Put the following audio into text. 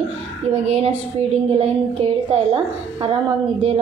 ಇವಾಗ ಏನಷ್ಟು ಫೀಡಿಂಗ್ ಎಲ್ಲ ಏನು ಕೇಳ್ತಾ ಇಲ್ಲ, ಆರಾಮಾಗಿ ನಿದ್ದೆ ಎಲ್ಲ.